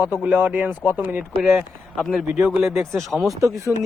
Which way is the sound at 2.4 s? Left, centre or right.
Centre.